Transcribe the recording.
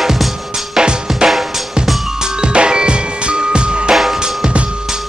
(no speech)